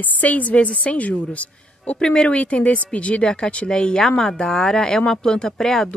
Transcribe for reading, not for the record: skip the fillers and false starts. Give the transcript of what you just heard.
6 vezes sem juros. O primeiro item desse pedido é a Cattleya Yamadara, é uma planta pré-adulta.